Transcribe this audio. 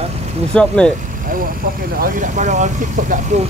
What's up, mate? I want fucking, are you that brother on TikTok that films?